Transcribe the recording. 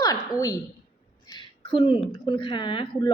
อุ้ย คุณคะคุณ